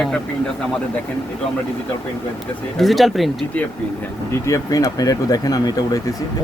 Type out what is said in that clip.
একটা প্রিন্ট আছে আমাদের, দেখেন, এটা আমরা ডিজিটাল প্রিন্ট করে দিতেছি। Digital print. DTF print, হ্যাঁ, ডিটিএফ প্রিন্ট। আপনি এটা একটু দেখেন, আমি এটা উড়াইতেছি।